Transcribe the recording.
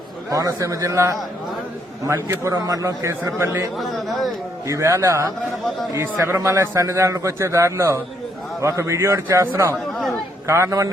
కోనసీమ జిల్లా మలికిపురం మండలం కేసరపల్లి. ఈవేళ ఈ శబరిమల సన్నిధానానికి వచ్చే దారిలో ఒక వీడియో చేస్తున్నాం. కారణం.